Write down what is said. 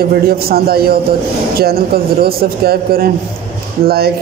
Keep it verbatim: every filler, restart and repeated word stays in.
Video पसंद आई हो तो चैनल को ज़रूर सब्सक्राइब करें, लाइक।